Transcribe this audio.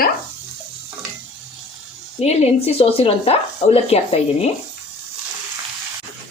ನೀರು ನೆನೆಸಿ ಸೋಸಿರೋಂಥ ಅವಲಕ್ಕಿ ಹಾಕ್ತಾಯಿದ್ದೀನಿ.